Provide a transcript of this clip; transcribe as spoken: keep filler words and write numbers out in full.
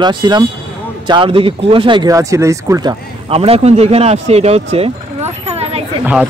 আসছিলাম, চারদিকে কুয়াশায় ঘেরা ছিল স্কুলটা। আমরা এখন যেখানে আসছি এটা হচ্ছে, হ্যাঁ।